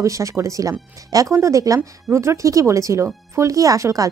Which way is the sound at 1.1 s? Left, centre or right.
Right.